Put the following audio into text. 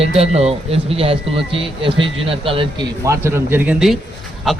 సెంటర్ను SPG high school నుంచి SPG junior కాలేజ్కి మార్చడం జరిగింది.